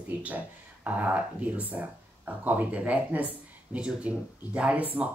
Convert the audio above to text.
Tiče virusa COVID-19, međutim i dalje smo.